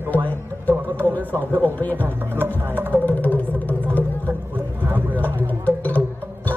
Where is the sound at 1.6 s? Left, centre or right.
Left.